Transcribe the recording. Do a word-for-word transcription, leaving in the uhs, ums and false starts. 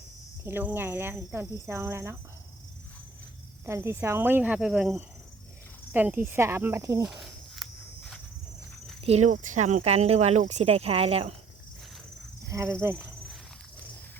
ที่ลูกใหญ่แล้วนี่ต้นที่สองแล้วเนาะ ต้นที่สองไม่พาไปเบิ่ง ต้นที่สามบัดที่นี่ ที่ลูกซ้ำกันหรือว่าลูกสิได้ขายแล้ว พาไปเบิ่ง